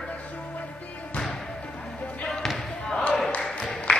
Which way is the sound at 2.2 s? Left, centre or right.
Centre.